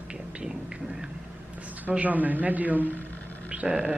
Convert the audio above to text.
Takie piękne, stworzone medium.